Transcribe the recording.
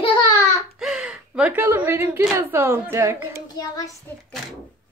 Bakalım benimki nasıl olacak? Benimki yavaş gitti.